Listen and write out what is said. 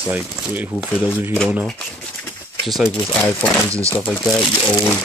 Like, for those of you who don't know, just like with iPhones and stuff like that, you always